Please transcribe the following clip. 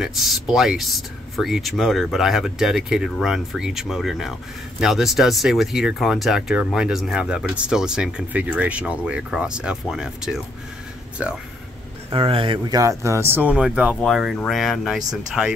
It's spliced for each motor, but I have a dedicated run for each motor now. Now this does say with heater contactor, mine doesn't have that, but it's still the same configuration all the way across F1, F2. So, all right, we got the solenoid valve wiring ran nice and tight.